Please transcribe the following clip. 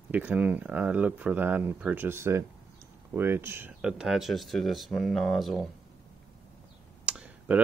You can look for that and purchase it, which attaches to this nozzle. But